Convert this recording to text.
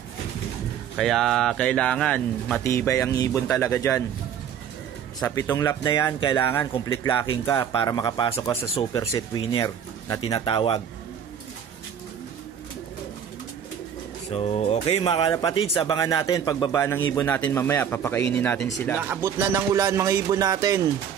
Kaya kailangan matibay ang ibon talaga dyan. Sa 7 lap na yan, kailangan complete locking ka para makapasok ka sa super set winner na tinatawag. So, okay mga kalapatids, abangan natin pagbaba ng ibon natin mamaya. Papakainin natin sila. Naabot na ng ulan mga ibon natin.